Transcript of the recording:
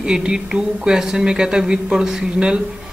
82 question में कहता है which procedural